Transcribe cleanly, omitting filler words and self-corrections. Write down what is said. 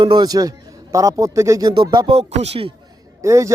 রয়েছে, তারা প্রত্যেকেই কিন্তু ব্যাপক খুশি। এই যে।